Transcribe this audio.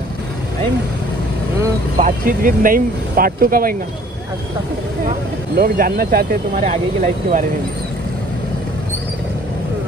नईम, बातचीत with Naeem part 2 कब आएगा? लोग जानना चाहते हैं तुम्हारे आगे की लाइफ के बारे में भी।